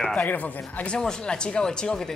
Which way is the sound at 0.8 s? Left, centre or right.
Centre.